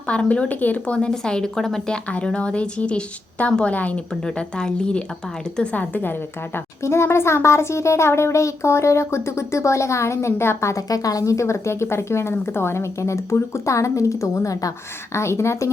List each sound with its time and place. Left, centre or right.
0.1 s speech: centre
0.9 s a woman's voice: centre
2.0 s speech: centre
4.1 s a woman's voice: centre
5.7 s speech: left
6.8 s speech: left
10.8 s speech: left
15.1 s speech: left